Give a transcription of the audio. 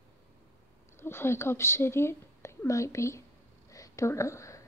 Looks like obsidian. It might be. Don't know.